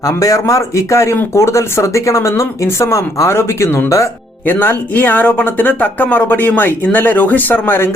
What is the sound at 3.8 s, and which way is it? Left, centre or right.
Speech, left.